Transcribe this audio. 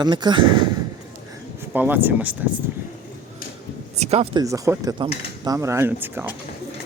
В палаці мистецтва. Цікавтесь, заходьте, там реально цікаво.